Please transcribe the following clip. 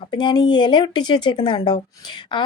അപ്പം ഞാൻ ഈ ഇല ഒട്ടിച്ച് വെച്ചേക്കുന്നത് കണ്ടോ, ആ.